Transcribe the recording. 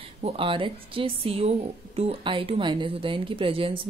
वो RHCO2I2- होता है। इनकी प्रेजेंस।